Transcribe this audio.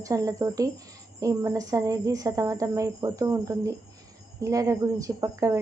ఆలోచనలతోటి నీ మనస్సు అనేది సతమతమైపోతూ ఉంటుంది. పిల్లల గురించి పక్క.